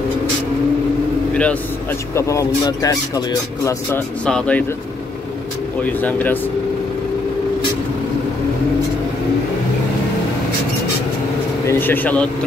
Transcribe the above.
Biraz açıp kapama bunlar ters kalıyor. Claas'ta sağdaydı. O yüzden biraz beni şaşalattı.